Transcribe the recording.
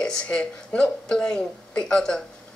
Here, not blame the other.